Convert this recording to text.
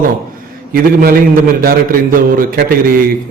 இதுக்கு மேலேயும் இந்த மாதிரி டேரக்டர் இந்த ஒரு கேட்டகரி.